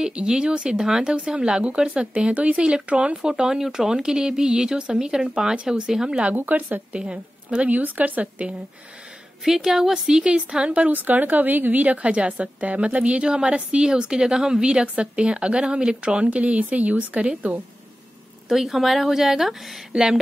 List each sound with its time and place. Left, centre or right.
0.0 s a woman's voice: centre
3.2 s speech: centre
6.3 s speech: right
6.9 s a woman's voice: centre
7.7 s speech: right
9.4 s a woman's voice: centre; by 17.4 s right
18.5 s a woman's voice: centre